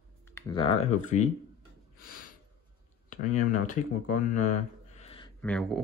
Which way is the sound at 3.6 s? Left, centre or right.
Left.